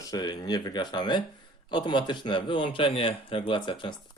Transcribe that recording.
Niewygaszany, automatyczne wyłączenie, regulacja częstotliwości.